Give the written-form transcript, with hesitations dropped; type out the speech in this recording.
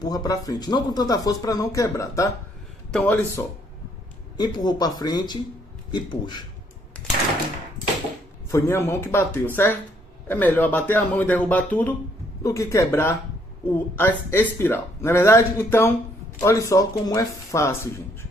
Empurra para frente. Não com tanta força para não quebrar, tá? Então, olha só. Empurrou para frente e puxa. Foi minha mão que bateu, certo? É melhor bater a mão e derrubar tudo do que quebrar a espiral, não é verdade? Então, olha só como é fácil, gente.